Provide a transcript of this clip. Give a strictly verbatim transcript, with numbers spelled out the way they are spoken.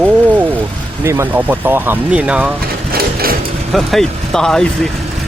นี่มันอบตหำนี่นะ เฮ้ยตายสิ